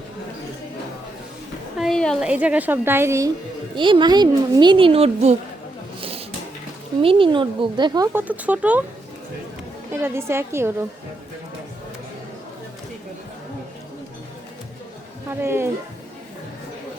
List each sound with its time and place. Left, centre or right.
1.8 s a woman's voice: centre; by 5.4 s right
6.0 s a sound: right
7.0 s speech: right
9.9 s speech: centre
15.3 s speech: centre